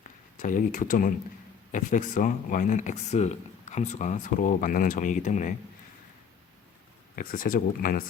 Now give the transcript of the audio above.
자, 여기 교점은 fx와 y는 x 함수가 서로 만나는 점이기 때문에 x세제곱 마이너스.